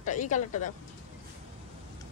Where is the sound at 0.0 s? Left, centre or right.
Left.